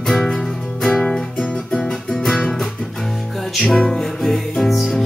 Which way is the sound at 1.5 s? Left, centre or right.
Left.